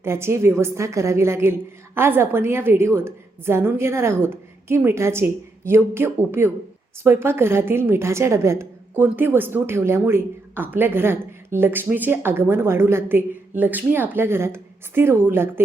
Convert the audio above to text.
त्याची व्यवस्था करावी लागेल. आज आपण या व्हिडिओत जाणून घेणार आहोत की मिठाचे योग्य उपयोग, स्वयंपाकघरातील मिठाच्या डब्यात कोणती वस्तू ठेवल्यामुळे आपल्या घरात लक्ष्मीचे आगमन वाढू लागते, लक्ष्मी आपल्या घरात स्थिर होऊ लागते.